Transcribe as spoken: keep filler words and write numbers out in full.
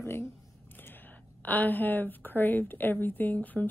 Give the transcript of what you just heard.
I have craved everything from